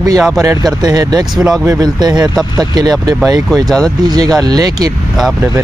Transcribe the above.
भी यहाँ पर ऐड करते हैं। नेक्स्ट व्लॉग में मिलते हैं, तब तक के लिए अपने भाई को इजाज़त दीजिएगा। लेकिन आपने मेरे